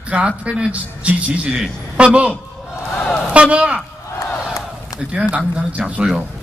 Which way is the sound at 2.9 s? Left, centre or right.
Centre.